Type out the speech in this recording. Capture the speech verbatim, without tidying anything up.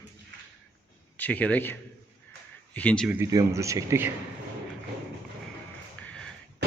Çekerek ikinci bir videomuzu çektik.